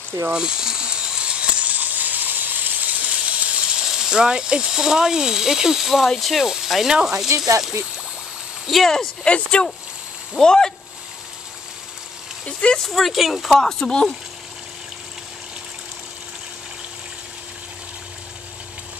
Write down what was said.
Right, it's flying. It can fly too. I know, I did that. Yes, it's still. What? Is this freaking possible?